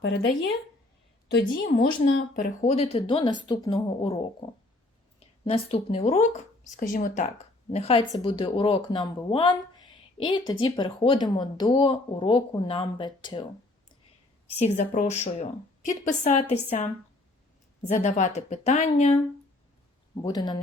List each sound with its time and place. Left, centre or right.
0.0 s a woman's voice: left; by 13.4 s centre
14.8 s speech: left
18.0 s speech: left
20.2 s speech: centre